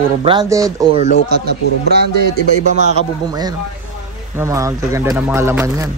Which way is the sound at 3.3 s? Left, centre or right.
Centre.